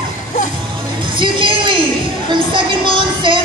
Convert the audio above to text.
To Kaylee from Second Mom San.